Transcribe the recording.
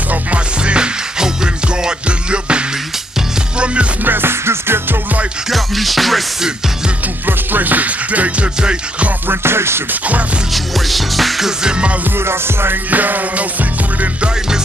Of my sin, hoping God deliver me from this mess. This ghetto life got me stressing. Mental frustrations, day-to-day confrontations, crap situations. 'Cause in my hood I slang yo, no secret indictments.